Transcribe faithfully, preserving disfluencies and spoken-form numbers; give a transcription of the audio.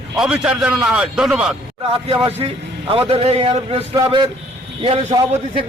অবিচার যেন না হয়। ধন্যবাদ। হাতিয়াবাসী, আমাদের এই প্রেস ক্লাবের ইয়ারের সভাপতি।